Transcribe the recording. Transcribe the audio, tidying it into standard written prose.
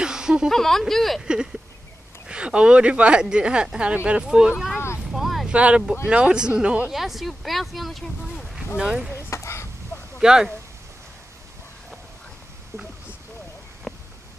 Come on, do it. I would if I had a better foot. Fine. If I had a no, it's not. Yes, you're bouncing on the trampoline. No. Go.